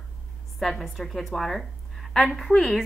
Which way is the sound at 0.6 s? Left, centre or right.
Centre.